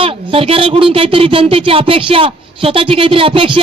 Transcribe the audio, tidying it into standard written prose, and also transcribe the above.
सरकारकडून काहीतरी जनतेची अपेक्षा, स्वतःची काहीतरी अपेक्षा.